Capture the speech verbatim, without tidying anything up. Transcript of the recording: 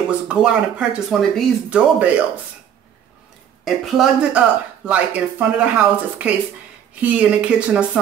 Was go out and purchase one of these doorbells and plugged it up like in front of the house in case he in the kitchen or something.